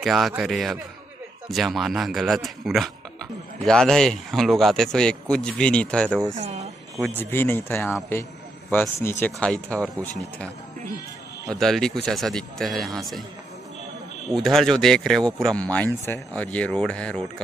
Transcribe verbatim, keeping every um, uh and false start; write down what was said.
क्या करे अब, ज़माना गलत है पूरा। याद है हम लोग आते तो ये कुछ भी नहीं था दोस्त, कुछ भी नहीं था यहाँ पे, बस नीचे खाई था और कुछ नहीं था। और दल्ली कुछ ऐसा दिखता है यहाँ से। उधर जो देख रहे हो वो पूरा माइंस है और ये रोड है, रोड का।